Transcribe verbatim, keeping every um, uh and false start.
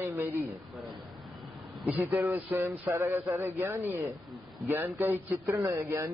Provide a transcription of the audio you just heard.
ही मेरी है। इसी तरह वो स्वयं सारा का सारा ज्ञान ही है, ज्ञान का ही चित्रण है, ज्ञान।